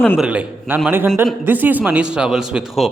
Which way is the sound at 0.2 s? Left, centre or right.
Centre.